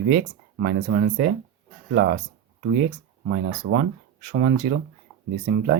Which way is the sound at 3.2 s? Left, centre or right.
Right.